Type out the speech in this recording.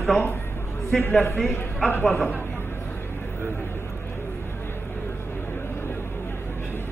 S'est placé à 3 ans.